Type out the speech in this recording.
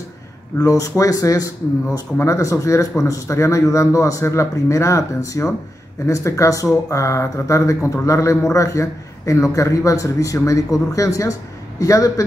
Los jueces, los comandantes auxiliares, pues nos estarían ayudando a hacer la primera atención, en este caso a tratar de controlar la hemorragia en lo que arriba el servicio médico de urgencias, y ya